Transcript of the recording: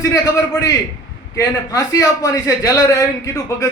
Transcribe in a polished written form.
ખબર પડી કે એને ફાંસી આપવાની છે. જેલરે આવીને કીધું ભગત.